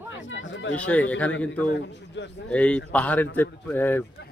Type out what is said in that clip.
এসে এখানে কিন্তু এই পাহাড়ের যে